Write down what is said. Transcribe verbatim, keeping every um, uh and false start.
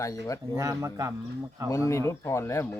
เบิด ยามมากำเข้า มันนี่รุดพรแล้ว